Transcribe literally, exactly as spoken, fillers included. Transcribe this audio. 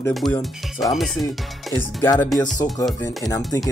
The bouillon. So I'm gonna say it's gotta be a soca event, and I'm thinking.